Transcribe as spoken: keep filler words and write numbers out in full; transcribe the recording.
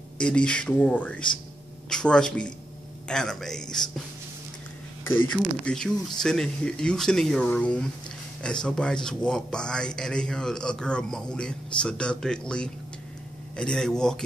It destroys, trust me, animes. Cause you, if you sitting here, you sitting in your room, and somebody just walk by and they hear a girl moaning seductively, and then they walk